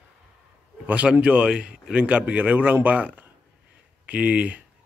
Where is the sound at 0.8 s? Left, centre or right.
Right.